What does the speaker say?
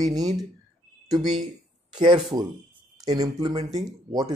We need to be careful in implementing what is.